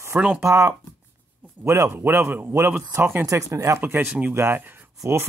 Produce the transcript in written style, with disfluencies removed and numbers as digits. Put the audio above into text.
Frenipop, whatever talking texting application you got, for